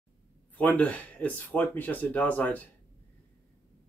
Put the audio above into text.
Freunde, es freut mich, dass ihr da seid.